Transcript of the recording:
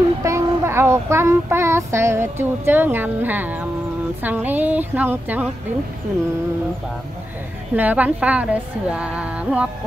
ꞌPéng báu au ꞌquám ꞌpá saư ꞌchu ꞌchớ ngăn hảm săng ꞌnị ꞌnọng chắng tứn khửn. Lỏ bắn pha đa sửa ꞌnguộp